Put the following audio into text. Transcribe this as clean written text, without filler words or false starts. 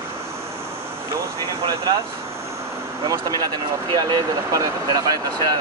Luego, si vienen por detrás, vemos también la tecnología LED de la parte trasera.